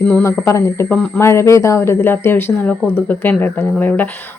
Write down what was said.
എന്നൊക്കെ പറഞ്ഞിട്ട് ഇപ്പം മഴ പെയ്ത ആ ഒരു ഇതിൽ അത്യാവശ്യം നല്ല കൊതുകൊക്കെ ഉണ്ട് കേട്ടോ ഞങ്ങളിവിടെ.